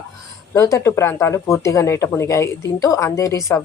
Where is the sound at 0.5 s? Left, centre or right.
Centre.